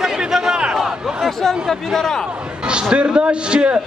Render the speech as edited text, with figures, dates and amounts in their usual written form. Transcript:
Лукашенко підарас! 14.